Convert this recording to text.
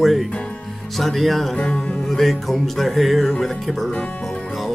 Way, Santiana, they combs their hair with a kipper bone.